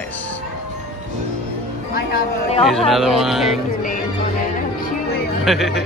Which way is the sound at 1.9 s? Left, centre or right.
Left.